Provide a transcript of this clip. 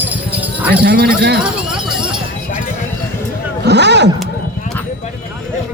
ఏ సల్మాన్ ఇట్రా. ఆ!